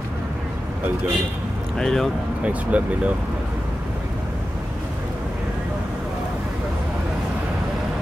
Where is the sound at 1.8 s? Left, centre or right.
Centre.